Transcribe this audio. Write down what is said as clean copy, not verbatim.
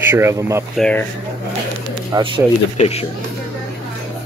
Picture of them up there. I'll show you the picture.